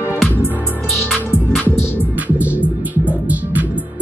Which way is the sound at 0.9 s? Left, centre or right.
Centre.